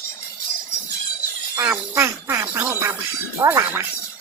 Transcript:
বাবা বাবা রে বাবা, ও বাবা।